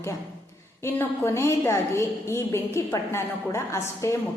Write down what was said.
ಇನ್ನು ಕೊನೆಯದಾಗಿ ಈ ಬೆಂಕಿಪಟ್ಟಣನೂ ಕೂಡ ಅಷ್ಟೇ ಮುಖ್ಯ.